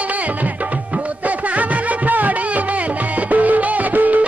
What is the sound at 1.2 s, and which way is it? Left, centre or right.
Music, right.